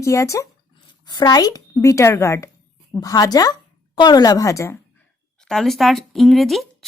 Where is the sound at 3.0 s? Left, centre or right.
Left.